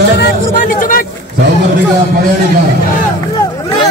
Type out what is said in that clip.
Sauparnika Padayanippara.